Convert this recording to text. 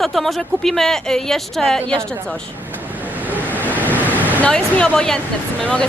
To może kupimy jeszcze coś. No jest mi obojętne w sumie, mogę.